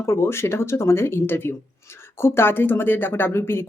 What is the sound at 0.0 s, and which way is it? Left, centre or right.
Speech, left.